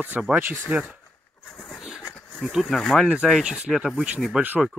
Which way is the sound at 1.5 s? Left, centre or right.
Centre.